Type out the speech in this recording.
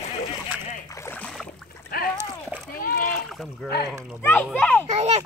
Some girl on the boy.